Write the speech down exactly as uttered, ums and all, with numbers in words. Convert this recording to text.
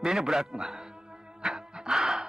Beni bırakma.